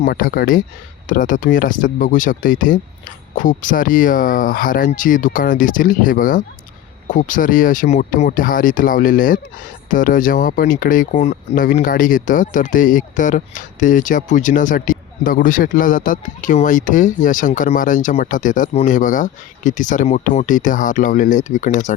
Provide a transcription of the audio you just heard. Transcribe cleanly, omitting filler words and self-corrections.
मठाकडे. तर आता तुम्ही रस्त्यात बघू शकता, इथे खूप सारी हारांची दुकानं दिसतील. हे बघा, खूप सारी असे मोठे मोठे हार इथे लावलेले आहेत. तर जेव्हा पण इकडे कोण नवीन गाडी घेतं, तर ते एकतर त्याच्या पूजनासाठी दगडूशेठला जातात किंवा इथे या शंकर महाराजांच्या मठात येतात. म्हणून हे बघा, किती सारे मोठे मोठे इथे हार लावलेले आहेत विकण्यासाठी.